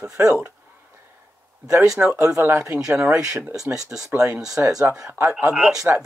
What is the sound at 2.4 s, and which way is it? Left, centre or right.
Speech, right.